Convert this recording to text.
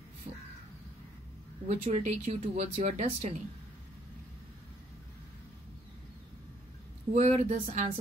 which will take you towards your destiny. Whoever this